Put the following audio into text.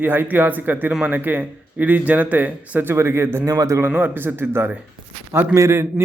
ಈ ಐತಿಹಾಸಿಕ ತೀರ್ಮಾನಕ್ಕೆ ಇಡೀ ಜನತೆ ಸಚಿವರಿಗೆ ಧನ್ಯವಾದಗಳನ್ನು ಅರ್ಪಿಸುತ್ತಿದ್ದಾರೆ. ಆತ್ಮೀಯರೇ.